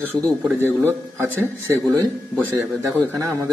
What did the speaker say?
শুধু উপরে যেগুলো আছে সেগুলোই বসে যাবে। দেখো এখানে আমাদের।